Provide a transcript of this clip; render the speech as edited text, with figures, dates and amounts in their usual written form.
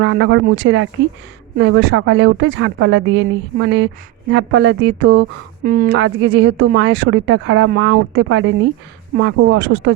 রান্নাঘর মুছে রাখি। এবার সকালে উঠে ঝাঁটপালা দিয়ে নিই, মানে ঝাঁটপালা দিই। তো আজকে যেহেতু মায়ের শরীরটা খারাপ, মা উঠতে পারেনি, মা খুব অসুস্থ।